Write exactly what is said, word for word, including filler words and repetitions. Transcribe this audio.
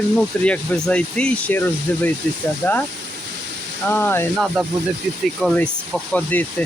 Внутрі якби зайти і ще роздивитися, да? Ай, треба буде піти колись походити.